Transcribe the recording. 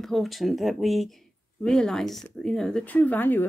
Important that we realize, you know, the true value.